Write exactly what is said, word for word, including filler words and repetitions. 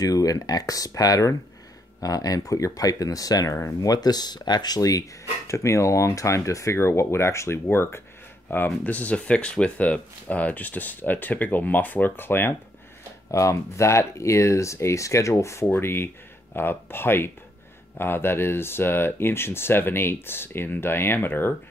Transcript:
Do an X pattern uh, and put your pipe in the center. And what this actually took me a long time to figure out what would actually work. Um, this is affixed with a uh, just a, a typical muffler clamp. Um, that is a Schedule forty uh, pipe uh, that is uh, inch and seven eighths in diameter.